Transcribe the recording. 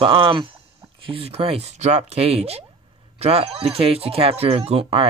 But, Jesus Christ. Drop cage. Drop the cage to capture a Goomba.